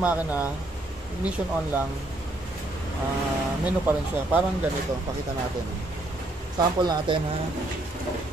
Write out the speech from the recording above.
Makina, ignition on lang, menu pa rin siya. Parang ganito, pakita natin. Sample natin ha.